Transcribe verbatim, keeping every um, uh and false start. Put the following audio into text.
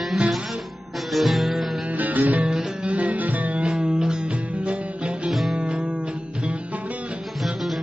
(no speech)